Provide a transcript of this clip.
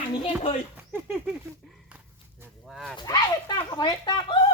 มีเห็นเลย ว่า เฮ็ดตามเขาเฮ็ดตามโอ้